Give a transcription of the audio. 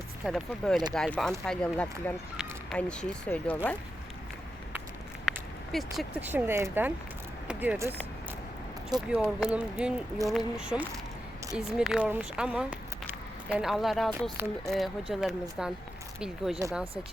Tarafı böyle galiba. Antalyalılar falan aynı şeyi söylüyorlar. Biz çıktık şimdi evden. Gidiyoruz. Çok yorgunum. Dün yorulmuşum. İzmir yormuş ama yani Allah razı olsun hocalarımızdan, Bilgi Hoca'dan, Seçil.